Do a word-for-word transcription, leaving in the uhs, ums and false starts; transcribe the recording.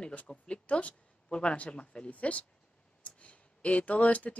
y los conflictos, pues van a ser más felices. Eh, todo este tipo